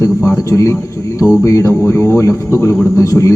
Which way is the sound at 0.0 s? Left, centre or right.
Left.